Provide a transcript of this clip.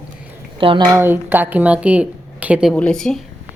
কেননা ওই কাকিমাকে খেতে বলেছি।